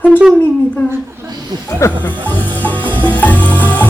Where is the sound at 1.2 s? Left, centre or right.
Right.